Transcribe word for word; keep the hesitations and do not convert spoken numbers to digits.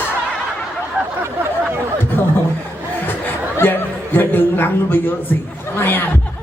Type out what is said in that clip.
อย่าอย่าดึงลังไปเยอะสิ ทำไมอ่ะ